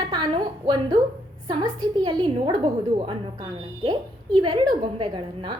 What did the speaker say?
ತಾನು ಒಂದು ಸಮಸ್ಥಿತಿಯಲ್ಲಿ ನೋಡಬಹುದು ಅನ್ನೋ ಕಾರಣಕ್ಕೆ ಇವೆರಡು ಗೊಂಬೆಗಳನ್ನು.